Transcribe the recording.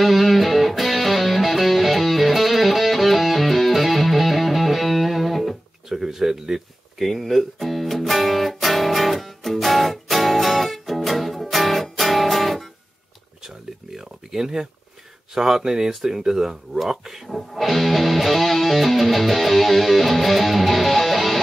Så kan vi tage lidt gain ned. Vi tager lidt mere op igen her. Så har den en indstilling, der hedder Rock.